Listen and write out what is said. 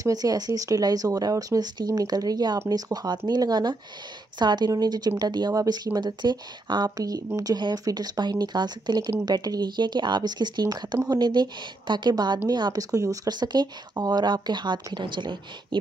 इसमें से ऐसे स्टेरिलाइज़ हो रहा है और उसमें स्टीम निकल रही है, आपने इसको हाथ नहीं लगाना। साथ इन्होंने जो चिमटा दिया हुआ, आप इसकी मदद से आप जो है फीडर्स बाहर निकाल सकते हैं, लेकिन बेटर यही है कि आप इसकी स्टीम ख़त्म होने दें ताकि बाद में आप इसको यूज़ कर सकें और आपके हाथ भी ना चलें। ये।